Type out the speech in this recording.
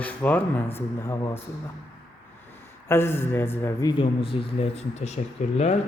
Var mənzildə hal-hazırda. Əziz izləyicilər, videomuzu izləyən üçün təşəkkürlər.